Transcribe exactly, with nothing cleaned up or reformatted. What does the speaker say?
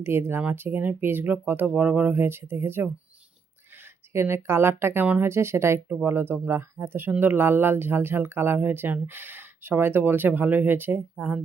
দিয়ে দিলাম। আর চিকেনের পিসগুলো কত বড় বড় হয়েছে দেখেছো? চিকেনের কালারটা কেমন হয়েছে সেটা একটু বলো তোমরা। এত সুন্দর লাল লাল ঝাল ঝাল কালার হয়েছে, সবাই তো বলছে ভালোই হয়েছে।